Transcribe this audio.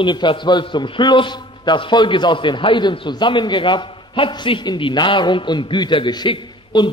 Und in Vers 12 zum Schluss, das Volk ist aus den Heiden zusammengerafft, hat sich in die Nahrung und Güter geschickt und